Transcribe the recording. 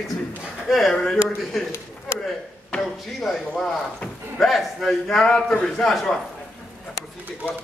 E, bre, ljudi, e, bre, naučila je ova Vesna Ignjatović, znaš ova, da profite.